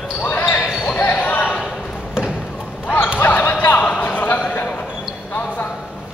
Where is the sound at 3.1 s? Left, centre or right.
Left.